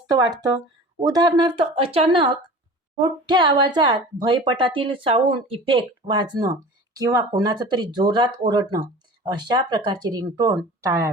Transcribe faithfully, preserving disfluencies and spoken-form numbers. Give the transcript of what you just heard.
वाटतं. उदाहरणार्थ, अचानक मोठ्या आवाजात भयपटातील साऊंड इफेक्ट वाजणं किंवा कोणाचं तरी जोरात ओरडणं, अशा प्रकारची रिंगटोन टाळावी.